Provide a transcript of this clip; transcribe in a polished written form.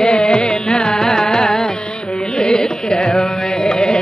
நான் இருக்கவே.